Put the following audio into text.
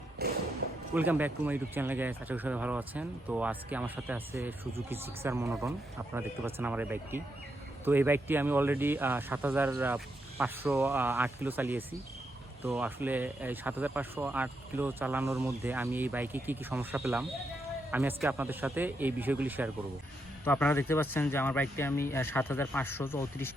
Welcome back to my YouTube channel guys, আশা করি সবাই ভালো আছেন। তো আজকে আমার সাথে আছে Suzuki Gixxer monotone. আপনারা দেখতে পাচ্ছেন আমার এই বাইকটি। তো এই বাইকটি আমি অলরেডি 7508 কিলো চালিয়েছি। তো আসলে এই 7508 কিলো চালানোর মধ্যে আমি এই বাইকে কী কী সমস্যা পেলাম, আমি আজকে আপনাদের সাথে এই বিষয়গুলি শেয়ার করব। তো আপনারা দেখতে পাচ্ছেন যে আমার বাইকটি আমি 7534।